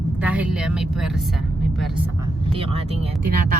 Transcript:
Dahil may puwersa ka. Ito yung ating tinata.